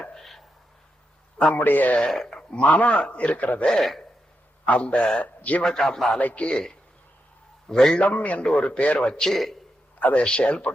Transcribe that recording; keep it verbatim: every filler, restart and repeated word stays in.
நம்முடைய மனம் இருக்கிறதே, அந்த ஜீவகாந்த அலைக்கு வெள்ளம் என்று ஒரு பேர் வச்சு அதை செயல்படு.